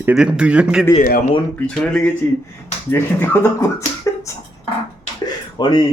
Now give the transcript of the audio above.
এদের দুজনকে দিয়ে এমন পিছনে লেগেছি যে রীতিমতো করছে। অনেক।